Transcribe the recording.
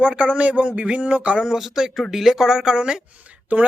হওয়ার কারণে এবং বিভিন্ন কারণবশত একটু ডিলে করার কারণে তোমরা।